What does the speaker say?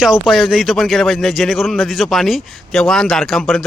त्या उपाययोजना इथं पण केल्या पाहिजे, जेणेकरून नदीचं पाणी त्या वाहनधारकांपर्यंत.